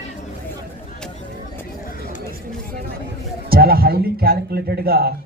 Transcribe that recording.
చాలా హైలీ క్యాలిక్యులేటెడ్గా.